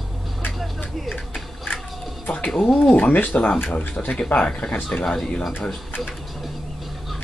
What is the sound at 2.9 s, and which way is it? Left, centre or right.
Speech, left.